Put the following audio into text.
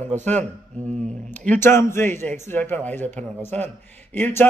것은 1차 함수의 이제 x절편, y절편이라는 것은 1차